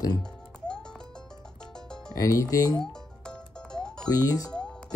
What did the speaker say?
Anything? Please?